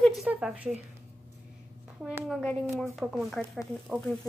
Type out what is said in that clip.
Good stuff, actually. Planning on getting more Pokemon cards if I can open for.